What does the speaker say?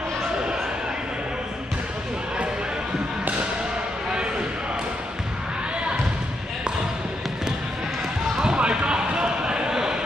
Oh my god!